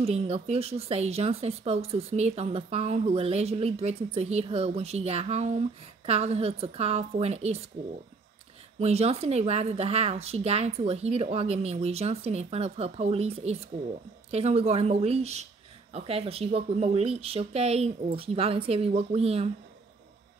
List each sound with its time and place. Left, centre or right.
0.0 s speech: right
8.7 s speech: right